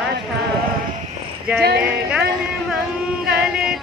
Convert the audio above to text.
Jana Gana Mangal.